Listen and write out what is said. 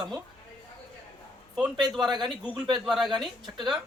PhonePe ద్వారా కానీ Google pay ద్వారా కానీ చక్కగా.